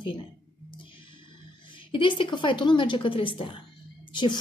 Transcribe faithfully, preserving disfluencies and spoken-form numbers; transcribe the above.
Fine. Ideea este că faetonul merge către stea. Și e